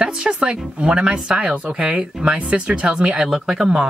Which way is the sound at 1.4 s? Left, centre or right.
Right.